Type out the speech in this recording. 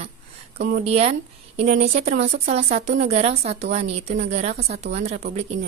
Kemudian, Indonesia termasuk salah satu negara kesatuan, yaitu Negara Kesatuan Republik Indonesia.